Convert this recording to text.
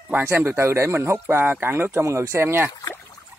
Các bạn xem từ từ để mình hút cạn nước cho mọi người xem nha.